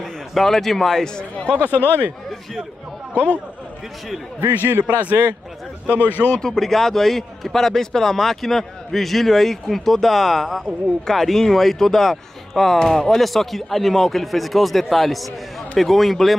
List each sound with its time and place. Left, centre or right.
0.0 s speech: centre
1.6 s speech: left
1.9 s a man's voice: right
4.6 s a man's voice: right
5.9 s speech: left
6.3 s a man's voice: centre